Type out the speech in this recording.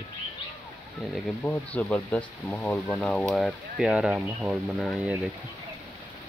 ये देखें, बहुत ज़बरदस्त माहौल बना हुआ है, प्यारा माहौल बना है। ये देखें।